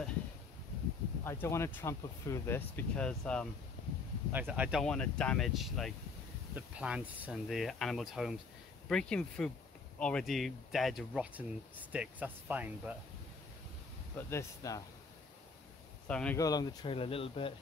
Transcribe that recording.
I don't want to trample through this because like I said, I don't want to damage like the plants and the animals' homes. Breaking through already dead, rotten sticks, that's fine, but this, no. So I'm going to go along the trail a little bit.